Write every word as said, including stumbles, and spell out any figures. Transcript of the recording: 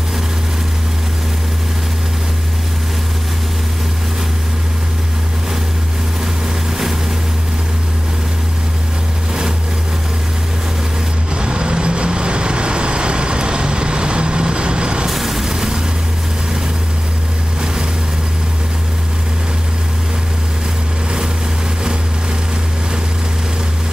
(no speech)